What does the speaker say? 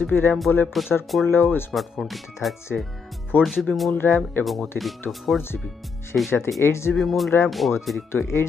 GB RAM বলে প্রচার করলেও স্মার্টফোনটিতে থাকছে 4 জিবি মূল র্যাম এবং অতিরিক্ত 4 জিবি, সেই সাথে 8 জিবি মূল র্যাম ও অতিরিক্ত 8।